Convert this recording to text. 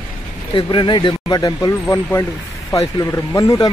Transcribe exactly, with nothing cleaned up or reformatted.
एक बार नहीं Hidimba temple one point five kilometre, Manu temple.